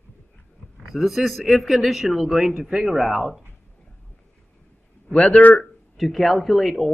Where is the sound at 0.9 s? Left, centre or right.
Centre.